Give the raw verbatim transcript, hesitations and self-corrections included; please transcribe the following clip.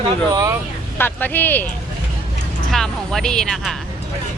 ตัดมาที่ ชามของวดีนะคะ